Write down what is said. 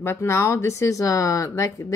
But now this is like.